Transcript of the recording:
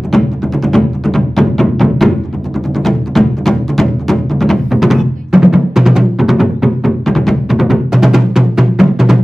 (no speech)